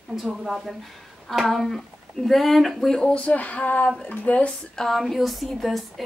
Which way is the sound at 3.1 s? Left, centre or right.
Left.